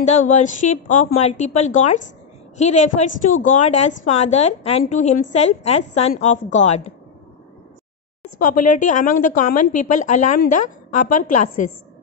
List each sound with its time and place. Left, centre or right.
0.2 s a woman's voice: left
8.4 s a woman's voice: left